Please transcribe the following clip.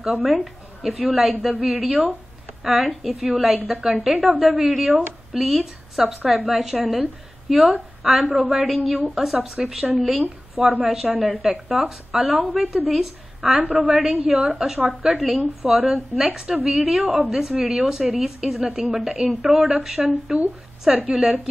Comment if you like the video, and if you like the content of the video, please subscribe my channel. Here I am providing you a subscription link for my channel TechTalks. Along with this, I am providing here a shortcut link for a next video of this video series is nothing but the introduction to circular.